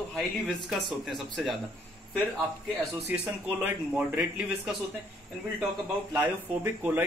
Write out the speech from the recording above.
Highly viscous होते हैं सबसे ज्यादा। फिर आपके association colloid moderately viscous होते हैं, and will talk about lyophobic colloid.